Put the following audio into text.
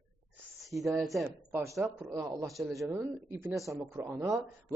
Hidayete başta Allah Celle Celaluhu'nun ipine sarma Kur'an'a.